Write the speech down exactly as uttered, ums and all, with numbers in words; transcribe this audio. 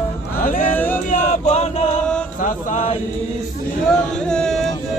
Haleluya Bwana, sasa isiyo.